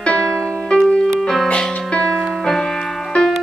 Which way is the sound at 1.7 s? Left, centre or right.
Left.